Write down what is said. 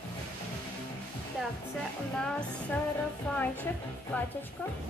Так, це у нас сарафанчик, платячко.